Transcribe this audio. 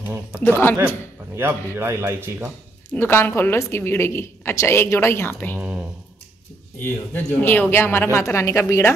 दुकान बन गया बीड़ा इलायची का। दुकान खोल लो इसकी बीड़े की। अच्छा एक जोड़ा यहाँ पे, ये हो गया हमारा माता रानी का बीड़ा।